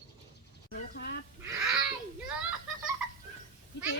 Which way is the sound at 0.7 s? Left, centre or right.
Left.